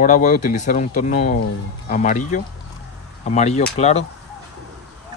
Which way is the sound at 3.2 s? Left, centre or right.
Centre.